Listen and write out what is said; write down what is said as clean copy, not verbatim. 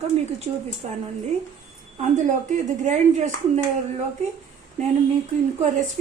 మీకు చూపిస్తానండి. అందులోకి ఇది గ్రైండ్ చేసుకునేలోకి నేను మీకు ఇంకో రెసిపీ.